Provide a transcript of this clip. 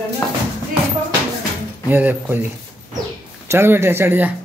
ये देखो जी, चल बेटे चढ़ जा।